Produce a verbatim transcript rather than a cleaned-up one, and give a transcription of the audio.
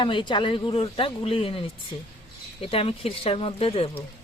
আমি এই চালের গুঁড়োটা গুলিয়ে এনে নিচ্ছি, এটা আমি খিরসার মধ্যে দেব।